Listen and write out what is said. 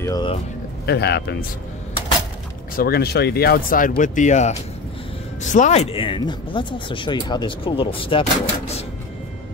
Deal though. It happens. So we're going to show you the outside with the slide in, but let's also show you how this cool little step works.